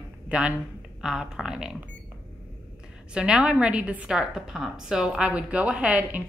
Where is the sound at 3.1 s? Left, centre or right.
Centre.